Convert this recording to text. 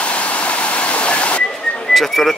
Cetvele.